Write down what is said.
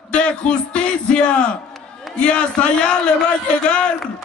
De justicia. Y hasta allá le va a llegar.